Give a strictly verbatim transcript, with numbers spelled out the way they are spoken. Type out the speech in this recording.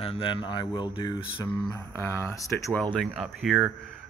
And then I will do some uh, stitch welding up here.